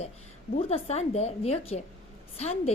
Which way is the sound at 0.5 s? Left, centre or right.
Left.